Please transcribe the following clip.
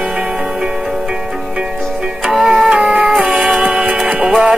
What?